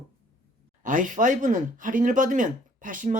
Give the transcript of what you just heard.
i5는 할인을 받으면 80만.